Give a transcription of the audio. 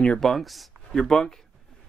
Your bunks. Your bunk.